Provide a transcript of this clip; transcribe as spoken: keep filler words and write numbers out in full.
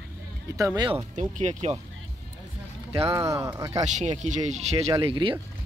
E também, ó, tem o que aqui, ó? Tem a, a caixinha aqui de, cheia de alegria.